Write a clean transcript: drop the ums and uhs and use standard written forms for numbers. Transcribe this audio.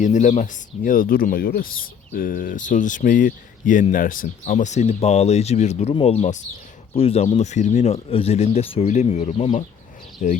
Yenilemezsin ya da duruma göre sözleşmeyi yenilersin. Ama seni bağlayıcı bir durum olmaz. Bu yüzden bunu Firmino özelinde söylemiyorum ama.